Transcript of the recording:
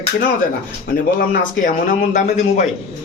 কেনাও যায় না। মানে বললাম না আজকে এমন এমন দামে দিব ভাই।